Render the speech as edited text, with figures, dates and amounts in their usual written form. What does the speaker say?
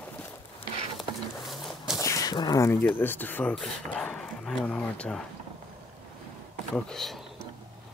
I'm trying to get this to focus, but I'm having a hard time. Focus.